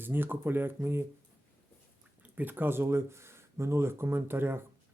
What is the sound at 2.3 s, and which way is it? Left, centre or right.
Speech, right.